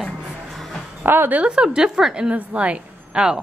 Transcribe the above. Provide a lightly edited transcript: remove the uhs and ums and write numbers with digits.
Oh, they look so different in this light. Oh.